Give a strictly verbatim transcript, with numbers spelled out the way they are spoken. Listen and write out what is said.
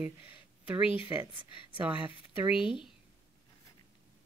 Three fifths. So I have three.